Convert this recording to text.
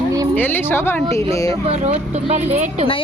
ಎಲ್ಲಿ ಶೋಭಾ ಆಂಟಿ ಇಲ್ಲಿ? ತುಂಬಾ ಲೇಟು.